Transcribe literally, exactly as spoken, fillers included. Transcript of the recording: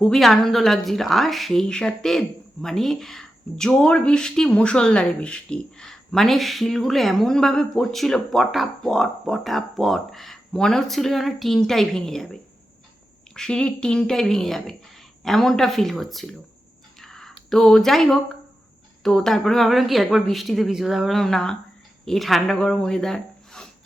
খুবই আনন্দ লাগছিল। আর সেই সাথে মানে জোর বৃষ্টি, মুষলধারে বৃষ্টি, মানে শিলগুলো এমনভাবে পড়ছিল পটাপট পটাপট, মনে হচ্ছিলো যেন টিনটাই ভেঙে যাবে, সিঁড়ির টিনটাই ভেঙে যাবে, এমনটা ফিল হচ্ছিলো। তো যাই হোক, তো তারপরে ভাবলাম কি একবার বৃষ্টিতে ভিজবো, তারপর ভাবলাম না, এই ঠান্ডা গরম ওয়েদার।